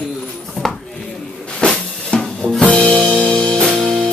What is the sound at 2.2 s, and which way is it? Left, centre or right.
Music, centre.